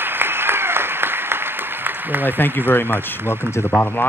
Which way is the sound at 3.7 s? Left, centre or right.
Left.